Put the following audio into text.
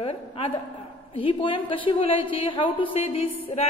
तर आता ही पोएम कशी बोलायची? How to say this?